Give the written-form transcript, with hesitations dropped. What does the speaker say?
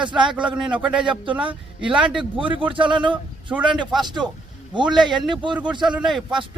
నాయకులకు నేను ఒకటే చెప్తున్నా, ఇలాంటి పూరి గుడిసెలను చూడండి. ఫస్ట్ ఊళ్ళో ఎన్ని పూరి గుడిసెలు ఉన్నాయి ఫస్ట్.